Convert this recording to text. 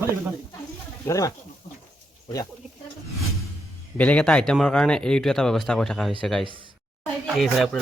বঢ়িয়া। বেলেগ এটা আইটেমৰ কাৰণে এইটো এটা ব্যৱস্থা কৰি থকা হৈছে গাইছ। এইফালে।